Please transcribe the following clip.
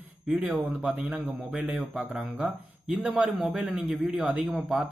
Video வந்து பார்த்தீங்கன்னா இங்கே மொபைல்லேயே பார்க்குறாங்க. இந்த மாதிரி மொபைலில் நீங்கள் வீடியோ அதிகமாக பார்த்து.